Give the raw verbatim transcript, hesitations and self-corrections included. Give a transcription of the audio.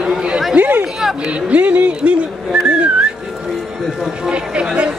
Nini, Nini, Nini, Nini.